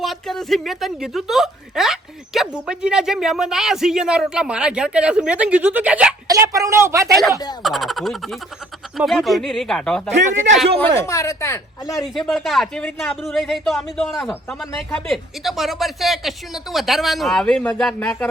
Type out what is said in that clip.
વાત કરે છે? મેં તને કીધું તું હે કે ભૂપતજીના જે મહેમાન આયા છે એના રોટલા મારા ઘેર કર્યા છે. મેં તને કીધું તું કે છે? એટલે પરુણા ઉભા થઈ જાઓ. બાપુજી, મફુજી. ક્યાં ભવની રી કાઢો તમે? ફેરવી નાખ્યો હમણાં. મારે તાણ. અલ્યા, રીસે બળતા આચી રીતના આબરૂ રહી થઈ તો અમે દોણા છો, તમને નહીં ખબર. એ તો બરોબર છે, કશું નતું વધારવાનું. આવી મજાક ના કરો.